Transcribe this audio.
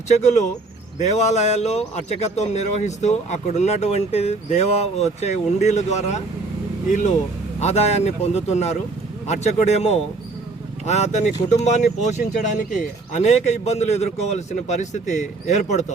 అర్చకులు దేవాలయాల్లో అర్చకత్వం నిర్వహిస్తూ అక్కడున్నటువంటి వచ్చే ఉండీల ద్వారా వీళ్ళు ఆదాయాన్ని పొందుతున్నారు. అర్చకుడేమో అతని కుటుంబాన్ని పోషించడానికి అనేక ఇబ్బందులు ఎదుర్కోవాల్సిన పరిస్థితి ఏర్పడుతుంది.